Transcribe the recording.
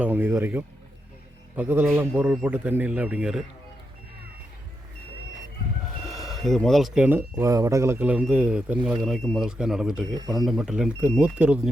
அவங்க இது வரைக்கும் பக்கத்துலலாம் போர்வெல் போட்டு தண்ணி இல்லை அப்படிங்கிறாரு. இது முதல் ஸ்கேனு. வடகிழக்குலேருந்து தென்கிழக்கு நோக்கி முதல் ஸ்கேன் நடந்துகிட்ருக்கு. 12 metre length, 165.